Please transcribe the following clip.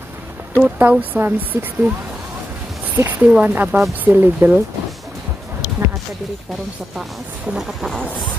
2,060 61 above sea level. Naa ta diri karon sa taas, pinakataas.